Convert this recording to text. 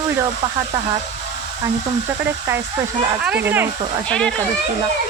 Video पाहत आहात आणि तुमच्याकडे काय स्पेशल आज केलेलं होतं आषाढी एकादशीला?